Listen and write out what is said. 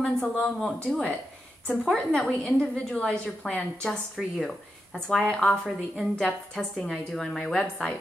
Alone won't do it. It's important that we individualize your plan just for you. That's why I offer the in-depth testing I do on my website,